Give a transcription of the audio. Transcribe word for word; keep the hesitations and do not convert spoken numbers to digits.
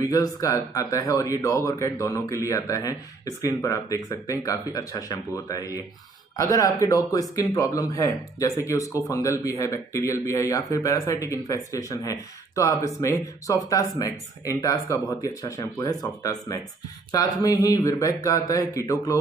विगल्स का आता है और ये डॉग और कैट दोनों के लिए आता है। स्क्रीन पर आप देख सकते हैं, काफ़ी अच्छा शैम्पू होता है ये। अगर आपके डॉग को स्किन प्रॉब्लम है, जैसे कि उसको फंगल भी है, बैक्टीरियल भी है या फिर पैरासाइटिक इन्फेस्टेशन है, तो आप इसमें सॉफ्टास मैक्स, इंटास का बहुत ही अच्छा शैम्पू है सॉफ्टास मैक्स। साथ में ही विरबैक का आता है कीटोक्लो।